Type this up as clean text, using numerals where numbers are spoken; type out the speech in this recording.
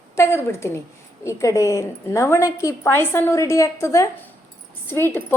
ತೆಗೆದು ಬಿಡ್ತೀನಿ. ಈ ಕಡೆ ನವಣಕ್ಕಿ ಪಾಯಸನೂ ರೆಡಿ ಆಗ್ತದೆ, ಸ್ವೀಟ್.